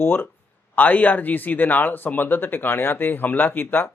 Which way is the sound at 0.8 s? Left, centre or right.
Left.